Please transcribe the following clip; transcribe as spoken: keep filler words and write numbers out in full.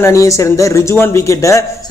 அணியை சேர்ந்த ரிஜ்வான் விக்கெட்டை.